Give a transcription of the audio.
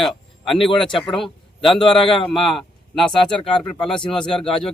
అన్నీ కూడా చెప్పడం, దాని ద్వారాగా నా సహచర కార్పొరేట్ పల్లా శ్రీనివాస్ గారు గాజువాక.